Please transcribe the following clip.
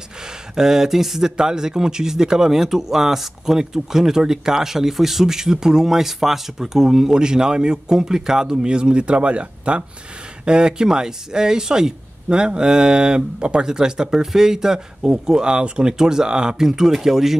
Tem esses detalhes aí, como eu te disse, de acabamento. O conector de caixa ali foi substituído por um mais fácil, porque o original é meio complicado mesmo de trabalhar, tá? Que mais? É isso aí, né? A parte de trás está perfeita, os conectores, a pintura que é original.